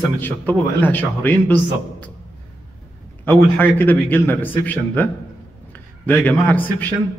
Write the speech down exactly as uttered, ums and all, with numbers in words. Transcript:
متشطبه بقالها شهرين بالظبط. أول حاجة كده بيجي لنا ال reception ده، ده يا جماعة reception.